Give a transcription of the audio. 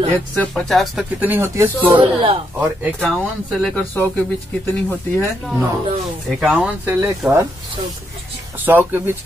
1 से 50 तक कितनी होती है? 16। और 51 से लेकर 100 के बीच कितनी होती है? 9। 51 से लेकर 100 के बीच।